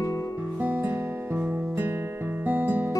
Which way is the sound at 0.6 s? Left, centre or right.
Right.